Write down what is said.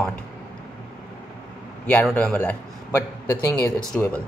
Yeah, I don't remember that. But the thing is, it's doable.